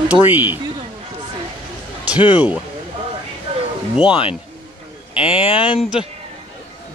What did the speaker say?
3, 2, 1, and.